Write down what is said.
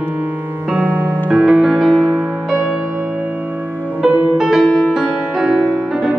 (no speech)